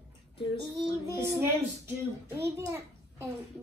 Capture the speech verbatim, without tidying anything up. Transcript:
His name's Duke. Even and.